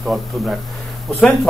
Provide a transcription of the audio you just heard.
Проблем. Освен това,